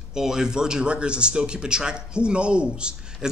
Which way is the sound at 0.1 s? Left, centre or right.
Centre.